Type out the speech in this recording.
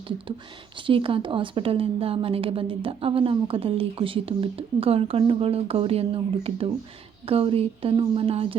ಶ್ರೀಕಾಂತ್ ಹಾಸ್ಪಿಟಲ್ನಿಂದ ಮನೆಗೆ ಬಂದಿದ್ದ. ಅವನ ಮುಖದಲ್ಲಿ ಖುಷಿ ತುಂಬಿತ್ತು. ಕಣ್ಣುಗಳು ಗೌರಿಯನ್ನು ಹುಡುಕಿದ್ದವು. ಗೌರಿ ತನು ಮನ.